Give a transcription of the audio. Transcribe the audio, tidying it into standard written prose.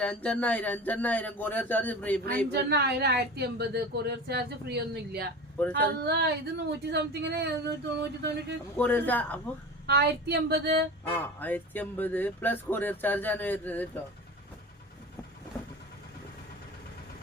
അഞ്ചെണ്ണായിരം, അഞ്ചെണ്ണായിരം, courier charge free, free. അഞ്ചെണ്ണം 1000, 1080. Courier charge free ഒന്നും ഇല്ല. അല്ല, ഇത് നൂറ്റി സംതിങ്ങിന് 190. കൊറിയർ ചാർജ് അപ്പൊ 1080. ആ, 1080 plus courier charge ആണ് വരുന്നത് കേട്ടോ.